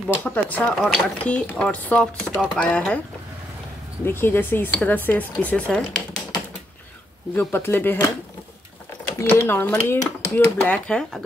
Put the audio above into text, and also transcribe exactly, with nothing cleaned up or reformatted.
बहुत अच्छा और अच्छी और सॉफ्ट स्टॉक आया है। देखिए जैसे इस तरह से पीसेस है जो पतले पे है। ये normally pure black है। अगर।